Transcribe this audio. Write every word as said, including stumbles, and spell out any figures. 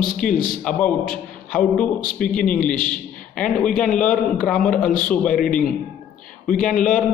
Skills about how to speak in English, and we can learn grammar also by reading. We can learn.